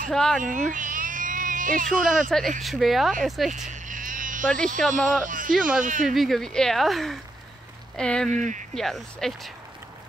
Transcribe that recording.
Tragen ist schon nach der Zeit echt schwer. Erst recht, weil ich gerade mal viermal so viel wiege wie er. Ja, das ist echt.